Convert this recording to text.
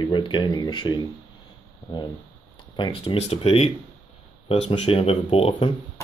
RedGaming machine. Thanks to Mr. P, first machine I've ever bought off him.